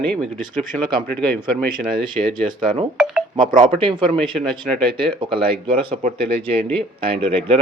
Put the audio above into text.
మీకు డిస్క్రిప్షన్లో కంప్లీట్గా ఇన్ఫర్మేషన్ అనేది షేర్ చేస్తాను. మా ప్రాపర్టీ ఇన్ఫర్మేషన్ నచ్చినట్టయితే ఒక లైక్ ద్వారా సపోర్ట్ తెలియజేయండి. And regular.